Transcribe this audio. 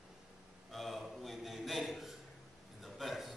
with the natives in the past.